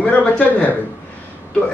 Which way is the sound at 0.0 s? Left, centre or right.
Centre.